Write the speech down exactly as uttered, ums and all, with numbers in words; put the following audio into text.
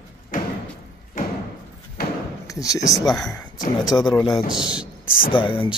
كاين شي إصلاح، تنعتذروا على هاد الصداع عند.